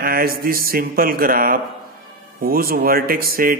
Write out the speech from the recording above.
As this simple graph whose vertex set.